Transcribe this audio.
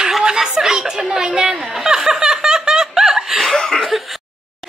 I want to speak to my nana.